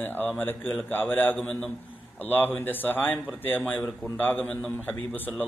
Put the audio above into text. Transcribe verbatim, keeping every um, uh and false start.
ആ മലക്കുകൾ കാവലാകുമെന്നും അള്ളാഹുവിന്റെ സഹായം പ്രത്യേകമായി അവർക്കുണ്ടാകുമെന്നും ഹബീബ് സല്ലല്ലാഹു.